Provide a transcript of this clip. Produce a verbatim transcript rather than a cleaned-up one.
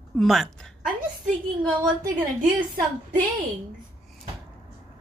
Month. I'm just thinking of what they're gonna do, some things.